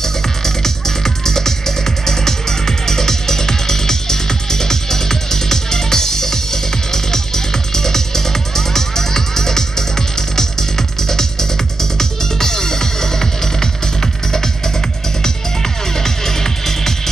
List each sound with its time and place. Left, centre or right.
0.0 s music: centre
15.2 s music: centre